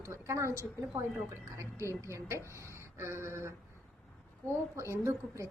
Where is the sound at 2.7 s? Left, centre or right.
Right.